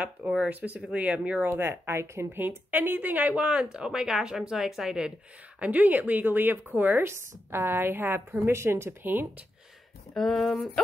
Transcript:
Or specifically a mural that I can paint anything I want. Oh my gosh, I'm so excited. I'm doing it legally, of course. I have permission to paint. Oh,